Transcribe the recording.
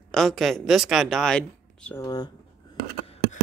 Okay, this guy died, so.